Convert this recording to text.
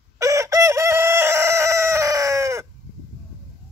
(no speech)